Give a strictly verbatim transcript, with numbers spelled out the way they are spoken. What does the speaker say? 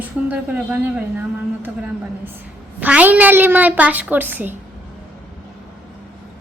সুন্দর করে বানিয়ে পারি না, আমার মতো করে আমি বানিয়েছি। ফাইনালি মাই পাস করছে।